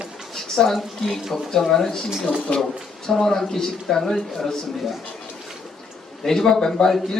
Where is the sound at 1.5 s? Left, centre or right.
Centre.